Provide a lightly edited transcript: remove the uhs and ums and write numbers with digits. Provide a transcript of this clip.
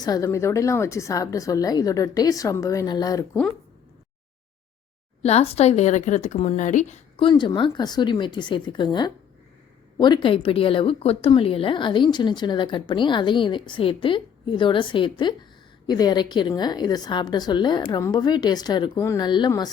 சாதம் இதோடெல்லாம் வச்சு சாப்பிட சொல்ல இதோட டேஸ்ட் ரொம்பவே நல்லா இருக்கும். லாஸ்ட்டாக இதை இறக்கிறதுக்கு முன்னாடி கொஞ்சமாக கசூரி மேத்தி சேர்த்துக்கோங்க. ஒரு கைப்பிடி அளவு கொத்தமல்லி இலை, அதையும் சின்ன சின்னதாக கட் பண்ணி அதையும் சேர்த்து இதோட சேர்த்து இதை இறக்கிடுங்க. இதை சாப்பிட சொல்ல ரொம்பவே டேஸ்ட்டாக இருக்கும். நல்ல.